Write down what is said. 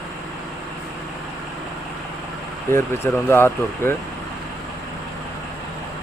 Here picture வந்து art work.